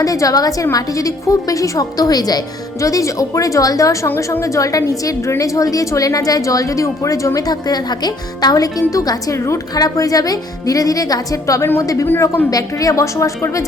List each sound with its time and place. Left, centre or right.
0.0 s speech: left
2.8 s a woman's voice: left
4.2 s a woman's voice: left
9.7 s a woman's voice: left